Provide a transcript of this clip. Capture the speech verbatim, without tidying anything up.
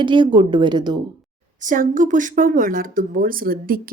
കൊണ്ടുവരുന്നു. ശംഖുപുഷ്പം വളർത്തുമ്പോൾ ശ്രദ്ധിക്കേണ്ട.